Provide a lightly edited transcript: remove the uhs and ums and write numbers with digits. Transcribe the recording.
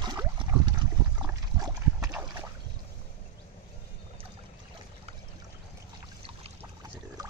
Here.